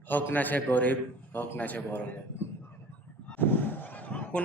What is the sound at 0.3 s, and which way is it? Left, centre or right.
A man's voice, left.